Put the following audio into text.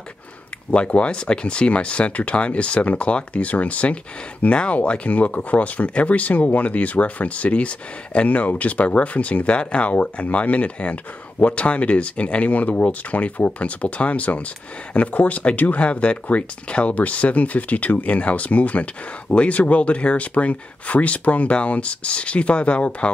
Likewise, I can see my center time is 7 o'clock. These are in sync. Now I can look across from every single one of these reference cities and know, just by referencing that hour and my minute hand, what time it is in any one of the world's 24 principal time zones. And of course, I do have that great caliber 752 in-house movement. Laser welded hairspring, free sprung balance, 65-hour power.